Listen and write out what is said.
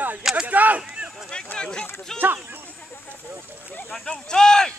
Let's go! Double time!